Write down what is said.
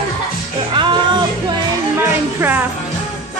They're all playing Minecraft.